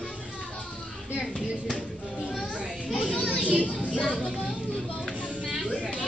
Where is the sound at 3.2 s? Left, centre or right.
Right.